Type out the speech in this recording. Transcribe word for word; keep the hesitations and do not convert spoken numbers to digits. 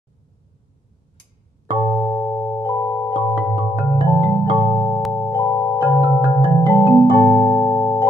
(no speech)